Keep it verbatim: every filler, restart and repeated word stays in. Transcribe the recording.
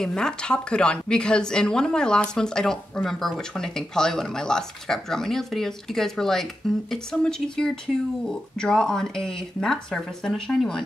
A matte top coat on, because in one of my last ones, I don't remember which one, I think probably one of my last subscribe to draw my nails videos, you guys were like, mm, it's so much easier to draw on a matte surface than a shiny one.